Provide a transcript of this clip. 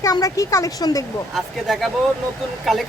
আমরা কি কালেকশন দেখব? আজকে দেখাবো নতুন।